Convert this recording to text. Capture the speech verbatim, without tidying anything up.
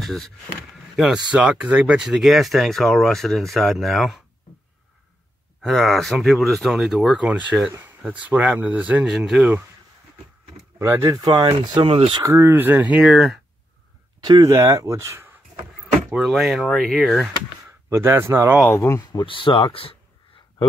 Which is gonna suck, because I bet you the gas tank's all rusted inside now. Ah, some people just don't need to work on shit. That's what happened to this engine too. But I did find some of the screws in here to that, which were laying right here. But that's not all of them, which sucks.